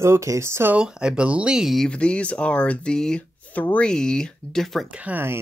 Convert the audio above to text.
Okay, so I believe these are the three different kinds.